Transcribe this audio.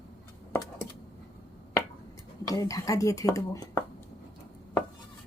এটা ঢাকা দিয়ে থুয়ে দেবো।